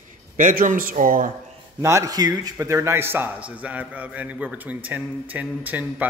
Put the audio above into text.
Bedrooms are not huge, but they're nice size. Anywhere between 10 by